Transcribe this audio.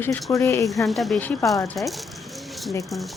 বিশেষ করে এই ঘ্রাণটা বেশি পাওয়া যায়। দেখুন।